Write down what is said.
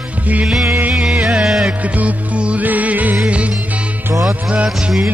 হিলি এক দুপুরে কথা ছিল।